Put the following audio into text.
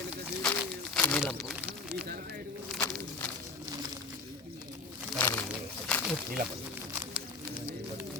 నీలంపు. Neelampalli.